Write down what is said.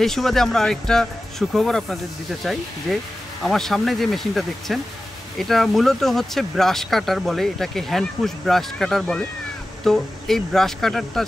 এই সুবাদে আমরা আরেকটা সুখবর আপনাদের দিতে চাই যে আমার সামনে যে মেশিনটা দেখছেন, এটা মূলত হচ্ছে ব্রাশ কাটার বলে, এটাকে hand push brush কাটার বলে। তো এই ব্রাশ কাটারটার